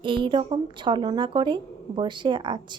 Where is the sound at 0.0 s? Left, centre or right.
Centre.